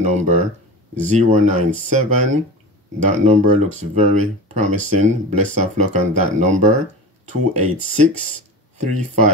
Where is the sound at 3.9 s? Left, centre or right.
Right.